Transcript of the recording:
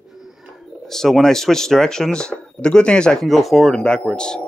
So when I switch directions, the good thing is I can go forward and backwards.